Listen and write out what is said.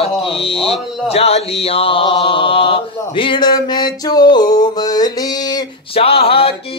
की जालियां, भीड़ में चूम ली शाह की।